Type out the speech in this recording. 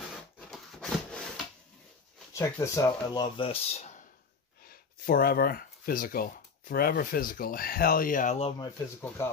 Check this out. I love this. Forever physical. Forever physical. Hell yeah, I love my physical copy.